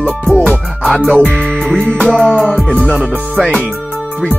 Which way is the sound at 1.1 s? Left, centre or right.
Right.